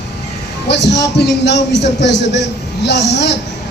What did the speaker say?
What's happening now, Mr. President? Lahat.